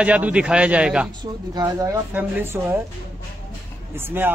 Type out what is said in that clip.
जादू दिखाया जाएगा? शो दिखाया जाएगा, फैमिली शो है। इसमें।